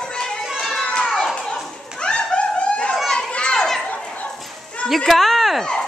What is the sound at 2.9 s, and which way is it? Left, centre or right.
Children playing, centre.